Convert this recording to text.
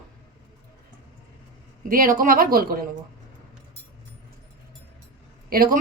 দিয়ে এরকম আবার গোল করে নেবো। এরকম।